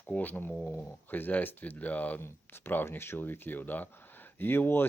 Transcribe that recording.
Кожному хазяйстві для справжніх чоловіків. Да? І ось.